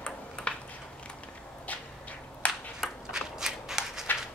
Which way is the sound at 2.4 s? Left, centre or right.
Left.